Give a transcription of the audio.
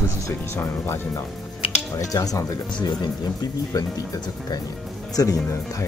这是水滴霜，有没有发现到？我来加上这个是有点点 BB 粉底的这个概念。这里呢，它。